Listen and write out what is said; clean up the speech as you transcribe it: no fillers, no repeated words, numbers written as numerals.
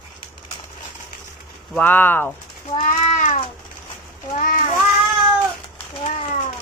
Wow. Wow. Wow. Wow.